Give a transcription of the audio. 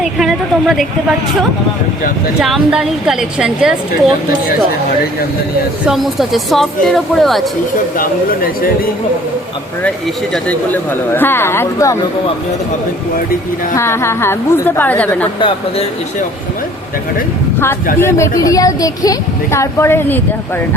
এখানে তো তোমরা দেখতে পাচ্ছ জামদানির কালেকশন, জাস্ট কত স্টক। হাড়ের জামদানি আছে। সমস্ত আছে, সফটের ওপরেও আছে। এইসব দামগুলো ন্যাচারালি আপনারা এসে যাচাই করলে ভালো হয়। হ্যাঁ, দাম বলবো একদম। একরকম, আপনি হয়তো ভাববেন কোয়ালিটি কি না। হ্যাঁ, বুঝতে পারা যাবে না। ব্যাপারটা আপনাদের এসে সবসময় দেখাটাই হাত দিয়ে মেটেরিয়াল দেখে তারপরে নিতে পারেন।